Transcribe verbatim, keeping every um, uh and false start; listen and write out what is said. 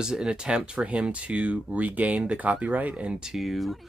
An attempt for him to regain the copyright and to